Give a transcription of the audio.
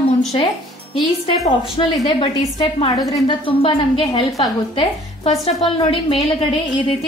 ಮುಂಚೆ ಈ step optional ಇದೆ, ಬಟ್ ಈ ಸ್ಟೆಪ್ ಮಾಡೋದ್ರಿಂದ ತುಂಬಾ ನಮ್ಗೆ ಹೆಲ್ಪ್ ಆಗುತ್ತೆ. First of all ನೋಡಿ, ಮೇಲ್ಗಡೆ ಈ ರೀತಿ.